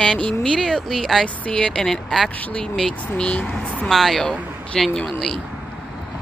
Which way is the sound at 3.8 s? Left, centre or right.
Centre.